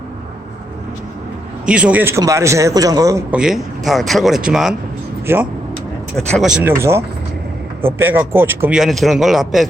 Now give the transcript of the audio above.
이 속에 지금 마리세 꽂은 거 여기 다 탈거를 했지만, 그죠? 탈거했으면 여기서 이거 빼갖고 지금 이 안에 들어간 걸 다 빼.